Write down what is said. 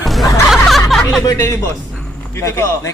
Kailan birthday ni boss? Dito to.